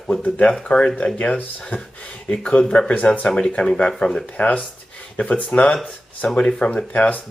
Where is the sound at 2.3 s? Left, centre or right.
Centre.